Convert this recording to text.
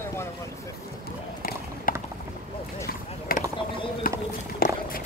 I want to run the 50. Oh man, that hurts.